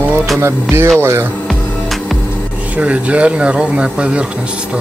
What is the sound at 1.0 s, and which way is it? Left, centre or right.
Speech, right.